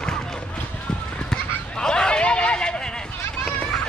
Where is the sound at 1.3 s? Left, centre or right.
Centre.